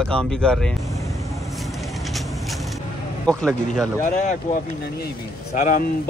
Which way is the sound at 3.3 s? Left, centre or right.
Centre.